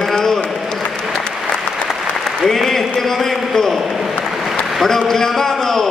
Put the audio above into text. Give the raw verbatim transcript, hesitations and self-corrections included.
Ganadores. En este momento proclamamos.